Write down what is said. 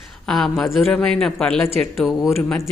ఆ మధురమైన పళ్ళ చెట్టు ఊరి మధ్య.